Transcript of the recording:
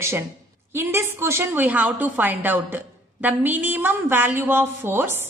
In this question we have to find out the minimum value of force.